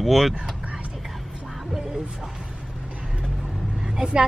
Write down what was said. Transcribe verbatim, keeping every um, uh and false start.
What? Oh gosh, they got flowers. It's not.